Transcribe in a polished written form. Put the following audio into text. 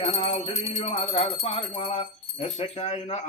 ఔషధీవ మాతరః తస్మాత్.